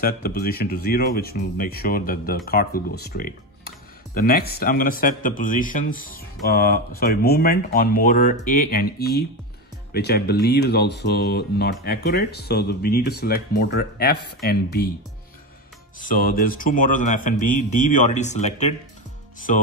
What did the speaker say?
Set the position to 0, which will make sure that the cart will go straight. The next, I'm gonna set the positions, movement on motor A and E, which I believe is also not accurate. So we need to select motor F and B. So there's two motors in F and B. D we already selected. So